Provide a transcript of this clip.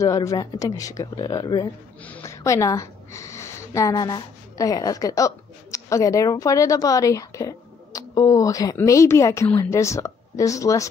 The other vent. I think I should go to the other vent. Wait, nah. Nah. Okay, that's good. Oh, okay, they reported the body. Okay. Oh, okay. Maybe I can win. There's less.